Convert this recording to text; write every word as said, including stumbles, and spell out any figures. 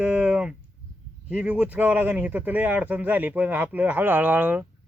ही बी उचकावं लागेल. इथं तर लई अडचण झाली, पण आपलं हळूहळू हळूहळू.